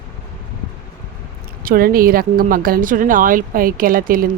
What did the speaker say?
చూడండి, ఈ రకంగా మగ్గాలండి. చూడండి, ఆయిల్ పైకి ఎలా తేలింది.